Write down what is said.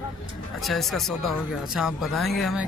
अच्छा, इसका सौदा हो गया। अच्छा, आप बताएंगे हमें।